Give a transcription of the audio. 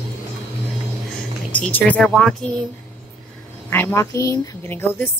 My teachers are walking. I'm walking. I'm going to go this